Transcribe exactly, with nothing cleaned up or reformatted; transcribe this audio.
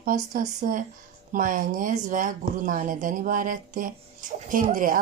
Pastası, mayonez və quru nanədən ibarətdir. Pendiri.